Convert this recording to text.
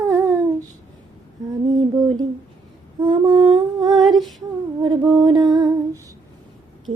আমি বলি আমার সর্বনাশ।